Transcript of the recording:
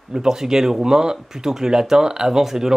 Le portugais et le roumain plutôt que le latin avant ces deux langues.